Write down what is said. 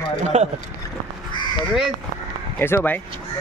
कैसे हो भाई?